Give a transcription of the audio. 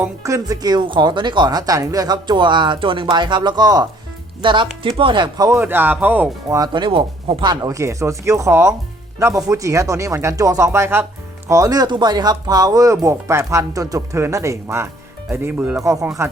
ผมขึ้น skill ของตัวนี้ก่อนครับจ่ายหนึ่งเลือดครับจั่วหนึ่งใบครับ แล้วก็ได้รับ Triple Attack Power ตัวนี้บวก6,000 โอเค ส่วน skill ของราบฟูจิครับตัวนี้เหมือนกันจั่ว2ใบครับ ขอเลือกทุกใบเลยครับ Power บวก 8,000 จนจบ turn นั่นเองมาอันนี้มือแล้วก็ค่อนข้าง